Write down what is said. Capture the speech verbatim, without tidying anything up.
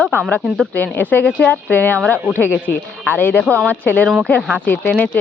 আমরা কিন্তু ট্রেন এসে গেছি আর ট্রেনে আমরা উঠে গেছি। আর এই দেখো আমার ছেলের মুখের হাসি, ট্রেনে।